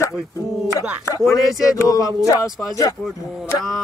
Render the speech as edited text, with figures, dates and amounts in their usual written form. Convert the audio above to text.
Foi fuga. Fornecedor fabuloso fazer fortuna.